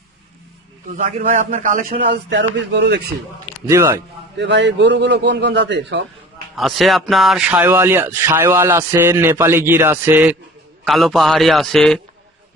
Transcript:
তো জাকির ভাই, আপনার কালেকশনে আজ 13 পিস গরু দেখছি। জি ভাই। তো ভাই, গরুগুলো কোন কোন জাতের সব? আছে আপনার সাইওয়াল আছে, নেপালি গির আছে, কালো পাহাড়ি আছে।